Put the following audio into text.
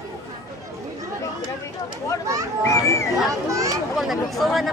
Ako nagluksuhan na.